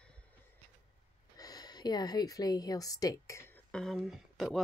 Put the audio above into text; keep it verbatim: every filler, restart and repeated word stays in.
Yeah, hopefully he'll stick. Um, but well.